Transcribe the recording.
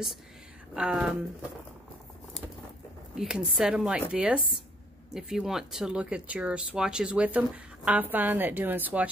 You can set them like this if you want to look at your swatches with them. I find that doing swatches